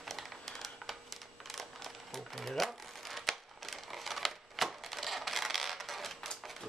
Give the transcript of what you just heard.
Open it up.